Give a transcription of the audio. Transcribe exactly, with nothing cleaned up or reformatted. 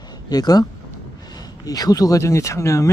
얘가 이 효소 과정에 참여하면.